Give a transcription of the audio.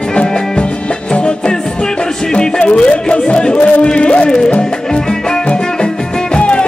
صوتي الصيب رشيدي داوي كالصهواوي.